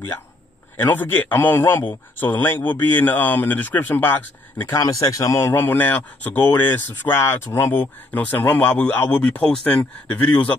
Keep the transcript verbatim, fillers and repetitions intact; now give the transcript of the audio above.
We out. And don't forget, I'm on Rumble, so the link will be in the um in the description box, in the comment section. I'm on Rumble now, so go over there, subscribe to Rumble. You know what I'm saying? Rumble, I will, I will be posting the videos up.